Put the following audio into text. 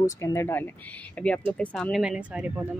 उसके अंदर डालें। अभी आप लोग के सामने मैंने सारे पौधों में।